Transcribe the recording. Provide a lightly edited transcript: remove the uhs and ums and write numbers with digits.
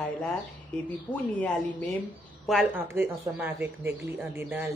La, epi pou Nia li menm pral antre ansanm avèk nèg li andedan.